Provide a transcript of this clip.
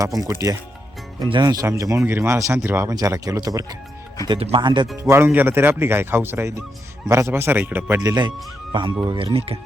आपण कुठे आहे पण जनार्दन स्वामीच्या मौनगिरी महाराज शांती आपण त्याला केलं होतं बरं का. आणि त्या बांध्यात वाळून गेला तरी आपली गाय खाऊच राहिली. बराच बसारा इकडं पडलेला आहे, बांबू वगैरे नाही का.